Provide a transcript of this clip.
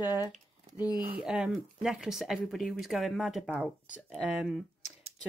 The necklace that everybody was going mad about to